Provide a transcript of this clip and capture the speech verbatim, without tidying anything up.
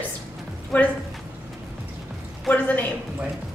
What is, what is the name? What?